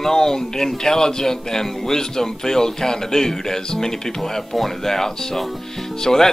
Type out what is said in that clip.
Known, intelligent, and wisdom-filled kind of dude, as many people have pointed out. So with that